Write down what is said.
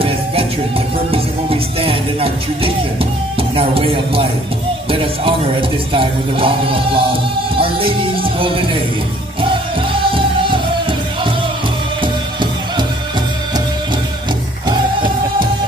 As veterans, the purpose of what we stand in our tradition and our way of life. Let us honor at this time with a round of applause our Ladies' Golden Age.